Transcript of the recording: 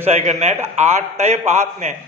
ව්‍යවසාය කරන අයට ආට්ටය පහත් නෑ.